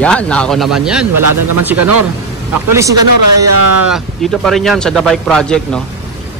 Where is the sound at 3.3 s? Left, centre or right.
Right.